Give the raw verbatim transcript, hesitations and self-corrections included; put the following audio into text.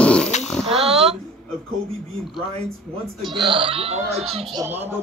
No. Of Kobe Bean Bryant. Once again, R I P to the Mamba.